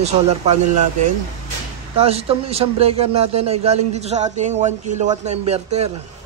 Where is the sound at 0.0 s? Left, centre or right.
Centre.